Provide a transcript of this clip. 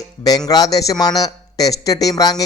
ബംഗ്ലാദേശുമാണ് test team.